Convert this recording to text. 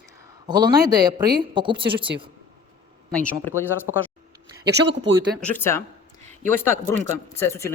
Головна ідея при покупці живців. На іншому прикладі зараз покажу. Якщо ви купуєте живця, і ось так брунька, це суцільно.